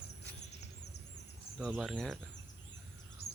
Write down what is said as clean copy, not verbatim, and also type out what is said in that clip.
இதோ பாருங்க.